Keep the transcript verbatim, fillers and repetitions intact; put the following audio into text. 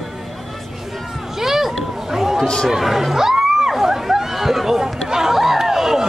Shoot! Good save, right? Oh!